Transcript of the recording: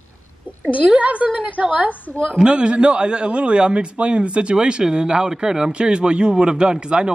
Do you have something to tell us? What? No, no. I literally, I'm explaining the situation and how it occurred, and I'm curious what you would have done because I know